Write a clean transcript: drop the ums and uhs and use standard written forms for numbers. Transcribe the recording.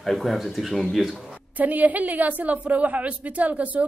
Ay ku habsatay shuban biyoodku. Tan iyo xilligaasi la furay waxaa cusbitaalka soo.